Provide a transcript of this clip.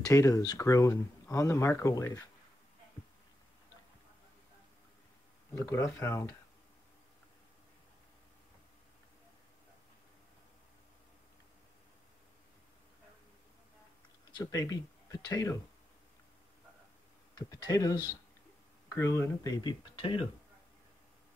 Potatoes growing on the microwave. Look what I found. It's a baby potato. The potatoes grew in a baby potato.